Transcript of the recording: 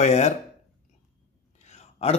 Square.